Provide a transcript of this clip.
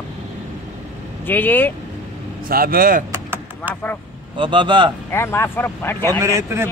जी जी। साहब। माफ करो। ओ बाबा। ए माफ करो, हट जा। ओ मेरे इतने।